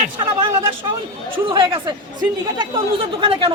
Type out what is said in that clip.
সারা বাংলাদেশ শুরু হয়ে গেছে। সিন্ডিকেট এক তরমুজের দোকানে কেন?